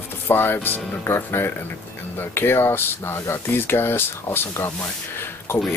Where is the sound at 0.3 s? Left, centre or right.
Left.